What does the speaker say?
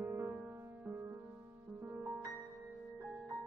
(no speech)